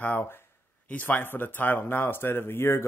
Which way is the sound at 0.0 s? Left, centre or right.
Left.